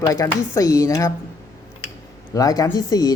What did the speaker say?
รายการที่ 4 นะครับ รายการที่